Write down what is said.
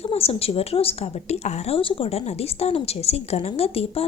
మాసం చివరి రోజు కాబట్టి ఆ రోజు కూడా నదీ స్నానం చేసి ఘనంగా దీపాలు.